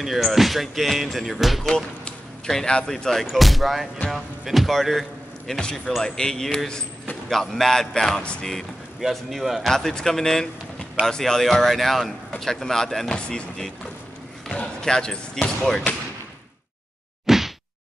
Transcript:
Your strength gains and your vertical. Train athletes like Kobe Bryant, you know, Vince Carter, industry for like 8 years. Got mad bounce, dude. We got some new athletes coming in. About to see how they are right now and check them out at the end of the season, dude. Catch us, Steve Sports.